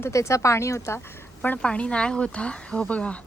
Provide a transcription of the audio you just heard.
तर त्याचा पाणी होता, पण पाणी नाही होता. हो बघा.